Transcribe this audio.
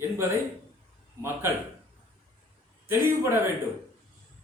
என்பதை மக்கள் தெளிவுபட வேண்டும்.